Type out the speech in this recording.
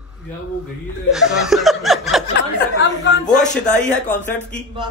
यार वो गई है। वो शदाई है कॉन्सर्ट की।